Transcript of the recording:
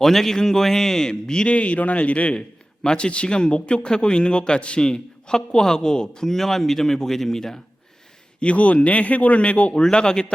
언약이 근거해 미래에 일어날 일을 마치 지금 목격하고 있는 것 같이 확고하고 분명한 믿음을 보게 됩니다. 이후 내 해골을 메고 올라가겠다.